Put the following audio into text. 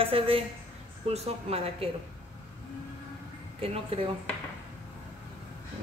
A ser de pulso maraquero, que no creo.